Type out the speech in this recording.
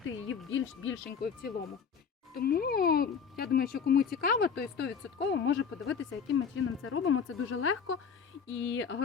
Її більш більшенькою в цілому. Тому я думаю, що кому цікаво, то й 100% може подивитися, яким ми чином це робимо. Це дуже легко і.